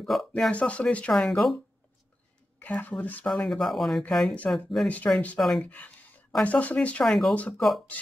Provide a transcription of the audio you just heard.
We've got the isosceles triangle. Careful with the spelling of that one, okay? It's a really strange spelling. Isosceles triangles have got